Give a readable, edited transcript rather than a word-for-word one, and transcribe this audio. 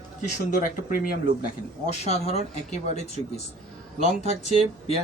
কি সুন্দর একটা প্রিমিয়াম লুক দেখেন, অসাধারণ একেবারে three piece. Long থাকছে।